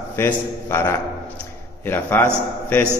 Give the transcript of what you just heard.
Fes, fara. Era fas, fes.